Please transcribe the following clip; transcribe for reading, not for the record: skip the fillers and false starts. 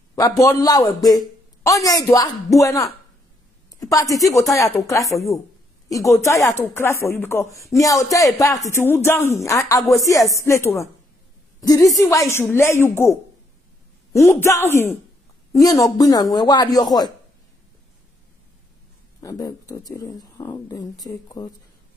Wa bọ la wẹ gbe. Ọni do a gbuẹ na. Epa Atiti go tire to cry for you. E go tire to cry for you because me, I go tell Epa Atiti who down him. I go see explain to am the reason why he should let you go. Who down him? Ni no gbina nu e wa ri ọkhọ. Abeg, Totires, how dem take cut?